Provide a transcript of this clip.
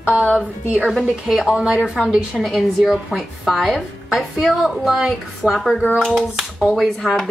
Of the Urban Decay All Nighter Foundation in 0.5. I feel like Flapper Girls always had